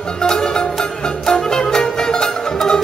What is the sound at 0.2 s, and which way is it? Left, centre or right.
Music, centre.